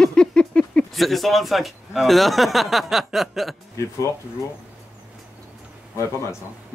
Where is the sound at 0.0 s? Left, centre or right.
Centre.